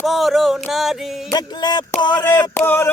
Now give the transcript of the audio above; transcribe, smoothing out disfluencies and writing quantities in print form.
পর নারী, দেখলে পরে পর।